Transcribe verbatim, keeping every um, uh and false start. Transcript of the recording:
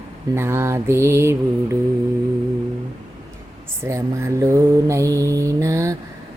నా దేవుడు. శ్రమలోనైనా.